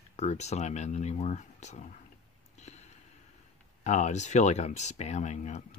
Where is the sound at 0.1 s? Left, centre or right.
Left.